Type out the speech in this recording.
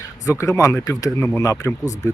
Зокрема, на південному напрямку збито